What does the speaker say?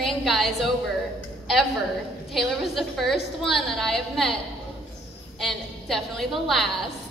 Guys over, ever. Taylor was the first one that I have met, and definitely the last.